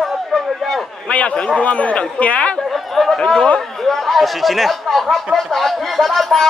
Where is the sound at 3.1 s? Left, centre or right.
Centre.